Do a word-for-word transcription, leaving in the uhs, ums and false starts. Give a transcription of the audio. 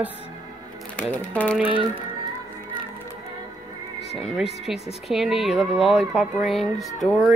My Little Pony. Some Reese's Pieces candy. You love the lollipop rings. Dory.